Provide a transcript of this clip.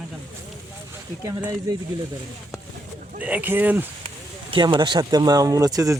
Camera এই যে এইদিকে ধরেন। দেখেন ক্যামেরার সাথে মনে হচ্ছে যে।